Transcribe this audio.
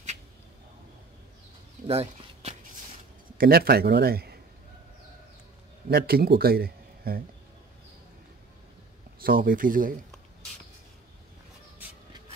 Đây, cái nét phẩy của nó đây, nét chính của cây này. Đấy. So với phía dưới.